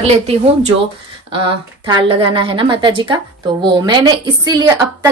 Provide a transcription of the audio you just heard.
लेती हूँ जो थाल लगाना है ना माता जी का, तो वो मैंने इसीलिए अब तक।